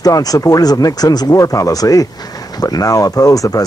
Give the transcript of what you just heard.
Staunch supporters of Nixon's war policy, but now oppose the president.